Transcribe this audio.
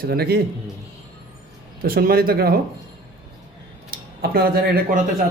নাকি? তো সম্মানিত গ্রাহক, আপনারা যারা এটা করাতে চাচ্ছেন।